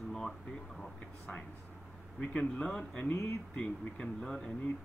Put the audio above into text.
Not a rocket science. We can learn anything. We can learn.